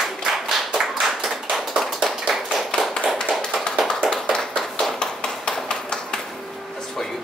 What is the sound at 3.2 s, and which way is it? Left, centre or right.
Tap, centre.